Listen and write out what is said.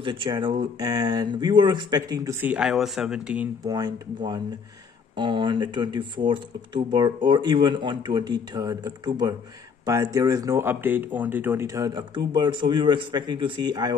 The channel, and we were expecting to see iOS 17.1 on 24th October or even on 23rd October, but there is no update on the 23rd October. So we were expecting to see iOS.